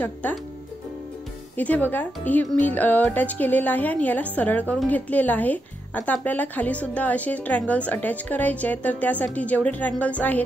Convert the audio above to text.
शकता. इथे बघा, ही मी अटॅच केलेला आहे आणि याला सरळ करून घेतलेला आहे. आता आपल्याला खाली सुद्धा असे ट्रँगल्स अटॅच करायचे आहेत, तर त्यासाठी जेवढे ट्रँगल्स आहेत.